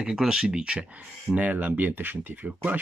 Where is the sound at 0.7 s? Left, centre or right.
Right.